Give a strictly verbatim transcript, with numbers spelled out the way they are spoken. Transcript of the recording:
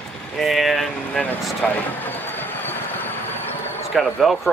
And then it's tight. It's got a Velcro.